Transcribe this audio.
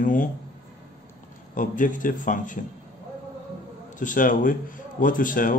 New objective function تساوي وتساوي.